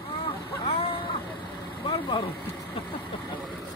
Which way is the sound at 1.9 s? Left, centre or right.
Left.